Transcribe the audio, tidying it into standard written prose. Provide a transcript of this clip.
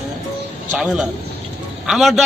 ঝামেলা। আমার।